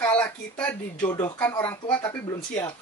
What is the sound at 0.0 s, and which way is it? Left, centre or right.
Speech, centre.